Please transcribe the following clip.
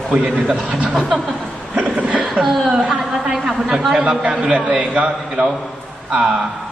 คุยกันอยู่ตลอด เอออ่านมาใจค่ะคุณ ส่วนเคล็ดลับการดูแลตัวเองก็จริงๆแล้ว